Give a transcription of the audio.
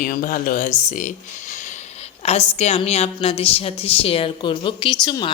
ভালো আছি। আজকে আমি আপনাদের সাথে শেয়ার করব কিছু।